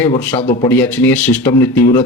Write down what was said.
વરસાદો પડ્યા છે. એ સિસ્ટમની તીવ્રતા.